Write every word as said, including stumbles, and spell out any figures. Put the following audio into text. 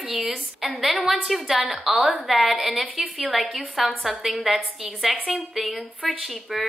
Reviews. And then once you've done all of that, and if you feel like you found something that's the exact same thing for cheaper,